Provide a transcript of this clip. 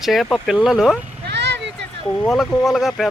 చేప పిల్లలు కువ్వలు కువ్వలుగా.